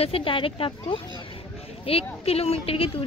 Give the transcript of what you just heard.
से डायरेक्ट आपको 1 किलोमीटर की दूरी।